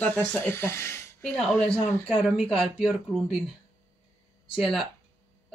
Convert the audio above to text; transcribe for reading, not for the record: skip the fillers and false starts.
Tässä, että minä olen saanut käydä Mikael Björklundin siellä.